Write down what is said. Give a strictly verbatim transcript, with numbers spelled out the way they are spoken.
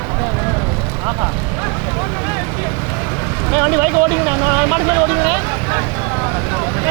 ஆஹா, அண்ணே, வண்டி பைக்கை ஓட்டிங்கண்ணே, மாட்டு ஓட்டிங்கண்ணே.